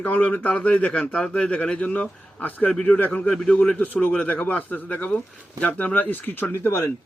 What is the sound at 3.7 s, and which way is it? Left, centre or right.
A man's voice, left.